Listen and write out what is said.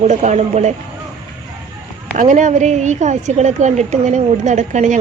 കൂടെ കാണുമ്പോൾ. അങ്ങനെ അവർ ഈ കാഴ്ചകളൊക്കെ കണ്ടിട്ട് ഇങ്ങനെ ഓടി നടക്കുകയാണ്.